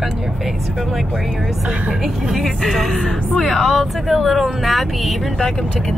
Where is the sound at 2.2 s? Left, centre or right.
Centre.